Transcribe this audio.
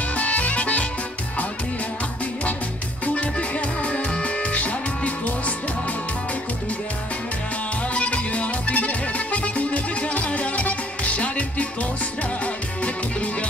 Avije, avije, pune behara, šaljem ti pozdrav preko drugara. Avije, avije, pune behara, šaljem ti pozdrav preko drugara.